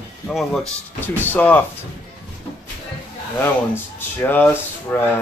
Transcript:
That one looks too soft. That one's just right.